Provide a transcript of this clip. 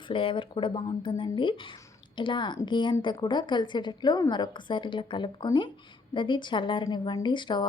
Flavour కూడా బాగుంటుందండి. ఇలా గీ అంతా కూడా కలిసేటట్లు మరొకసారి ఇలా కలుపుకొని అది చల్లారనివ్వండి. స్టవ్.